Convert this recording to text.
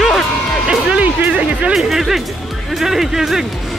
It's really increasing, it's really increasing, it's really increasing.